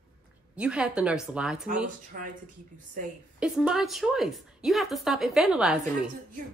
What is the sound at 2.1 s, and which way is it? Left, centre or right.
Speech, right.